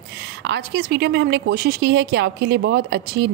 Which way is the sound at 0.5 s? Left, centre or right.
Right.